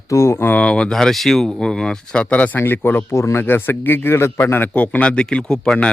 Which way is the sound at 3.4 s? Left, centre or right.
Left.